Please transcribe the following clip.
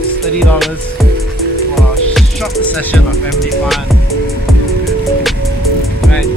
It's $30 for a short session of family fun. Right.